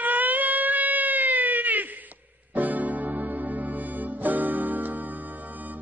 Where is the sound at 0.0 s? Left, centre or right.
Right.